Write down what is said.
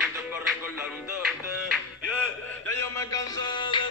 Para recordar un TBT. Yeah, ya yo me cansé de.